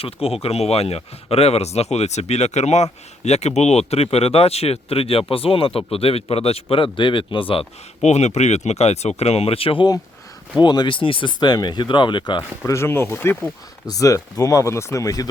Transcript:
Швидкого кермування. Реверс знаходиться біля керма. Як і було, три передачі, три діапазони, тобто 9 передач вперед, 9 назад. Повний привід вмикається окремим рычагом. По навісній системі гідравліка прижимного типу з двома виносними.